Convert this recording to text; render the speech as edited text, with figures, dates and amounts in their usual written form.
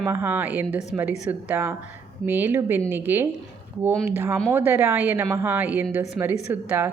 ನಮಃ ಎಂದು ಸ್ಮರಿಸುತ್ತಾ ಮೇಲುಬೆನ್ನಿಗೆ ಓಂ ದಾಮೋದರಾಯ ನಮಃ ಎಂದು ಸ್ಮರಿಸುತ್ತಾ.